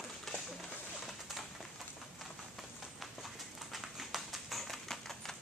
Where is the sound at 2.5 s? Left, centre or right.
Centre.